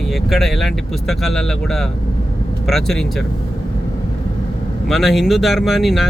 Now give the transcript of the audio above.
ఎక్కడ ఎలాంటి పుస్తకాలలో కూడా ప్రచురించరు. మన హిందూ ధర్మాన్ని.